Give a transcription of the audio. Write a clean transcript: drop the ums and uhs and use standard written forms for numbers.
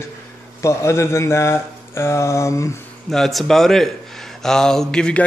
But other than that, that's about it. I'll give you guys